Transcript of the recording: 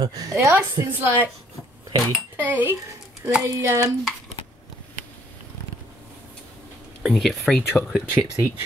The icing's like pea. Pea. The And you get 3 chocolate chips each.